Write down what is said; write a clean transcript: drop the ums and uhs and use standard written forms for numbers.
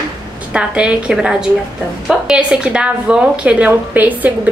Que tá até quebradinha a tampa. Esse aqui da Avon, que ele é um pêssego.